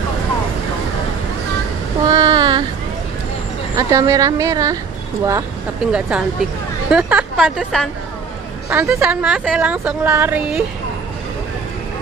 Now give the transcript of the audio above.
Wah, ada merah-merah. Wah, tapi nggak cantik. Pantesan, pantesan Mas, saya langsung lari.